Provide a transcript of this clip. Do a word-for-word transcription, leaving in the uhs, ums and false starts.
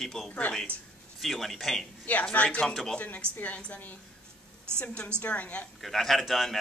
People really feel any pain. It's very Yeah, Matt didn't, comfortable. Didn't experience any symptoms during it. Good. I've had it done.